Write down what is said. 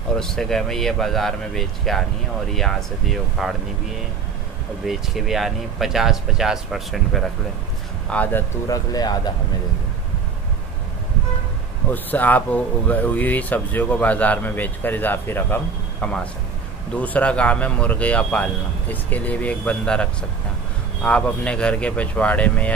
और उससे कहें भाई ये बाज़ार में बेच के आनी है और यहाँ से तो ये उखाड़नी भी है और बेच के भी आनी है। 50-50% पे रख ले, आधा तू रख ले, आधा हमें दे दे। उससे आप उगी हुई सब्जियों को बाज़ार में बेचकर इजाफी रकम कमा सकते। दूसरा काम है मुर्गियाँ पालना। इसके लिए भी एक बंदा रख सकते हैं। आप अपने घर के पिछवाड़े में या।